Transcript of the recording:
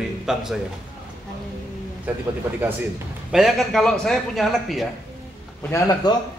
Bank saya. Saya tiba-tiba dikasih. Bayangkan kalau saya punya anak dia, punya anak toh.